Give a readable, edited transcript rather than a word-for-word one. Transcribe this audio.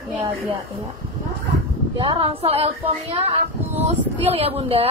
Ya, ya, ya. Ya, ransel elpomnya aku spill ya Bunda.